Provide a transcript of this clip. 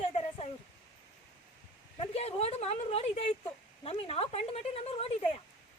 ಇದ್ದಾರೆ ಸರ್ ಇವರು. ನಮಗೆ ರೋಡ್ ಮಾಮೂಲು ರೋಡ್ ಇದೇ ಇತ್ತು. ನಮಗೆ ನಾವು ಕಂಡು ಮಟ್ಟಿಗೆ ನಮಗೆ ರೋಡ್ ಇದೆಯಾ.